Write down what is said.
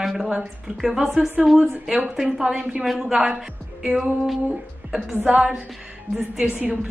É verdade? Porque a vossa saúde é o que tem que estar em primeiro lugar. Eu, apesar de ter sido um